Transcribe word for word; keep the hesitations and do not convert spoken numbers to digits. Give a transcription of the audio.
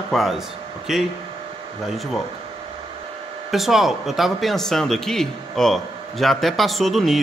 Quase, ok? Já a gente volta. Pessoal, eu tava pensando aqui, ó, já até passou do nível.